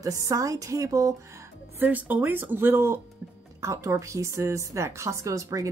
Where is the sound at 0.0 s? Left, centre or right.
Right.